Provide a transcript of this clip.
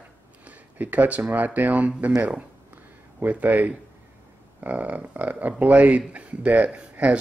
He cuts them right down the middle with a blade that has